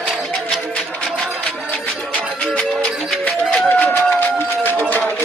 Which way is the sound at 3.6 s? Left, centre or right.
Left.